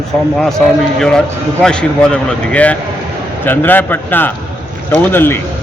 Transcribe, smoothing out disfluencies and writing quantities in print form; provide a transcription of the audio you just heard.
ಮಹಾಸ್ವಾಮೀಜಿಯವರ ಕೃಪಾಶೀರ್ವಾದಗಳೊಂದಿಗೆ Channarayapatna ಟೌನಲ್ಲಿ.